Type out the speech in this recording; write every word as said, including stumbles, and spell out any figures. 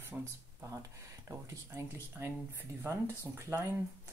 Für uns Bad. Da wollte ich eigentlich einen für die Wand, so einen kleinen.